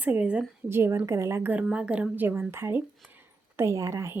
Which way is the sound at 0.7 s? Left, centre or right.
Right.